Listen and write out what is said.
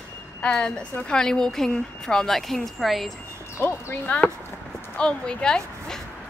So we're currently walking from like King's Parade. Oh, Green Man. On we go.